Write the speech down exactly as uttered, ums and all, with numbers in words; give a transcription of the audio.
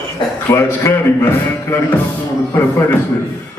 Clutch Cuddy, man. Cuddy come through and play, play this shit.